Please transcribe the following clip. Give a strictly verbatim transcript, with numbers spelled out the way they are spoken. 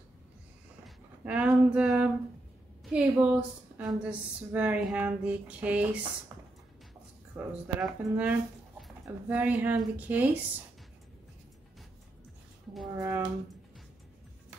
And um, cables and this very handy case. Let's close that up in there. A very handy case for um,